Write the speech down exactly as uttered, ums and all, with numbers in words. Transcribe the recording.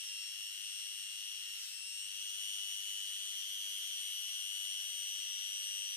(no speech)